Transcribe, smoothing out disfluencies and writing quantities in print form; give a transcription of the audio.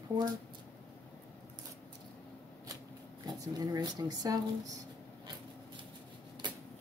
Pour. Got some interesting cells.